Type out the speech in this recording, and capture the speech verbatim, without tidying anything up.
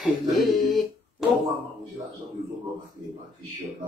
On va manger l'argent des autres parce qu'il n'est pas t-shirt là.